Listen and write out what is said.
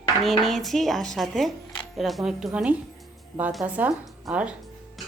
নিয়ে নিয়েছি, আর সাথে এরকম একটুখানি বাতাসা আর।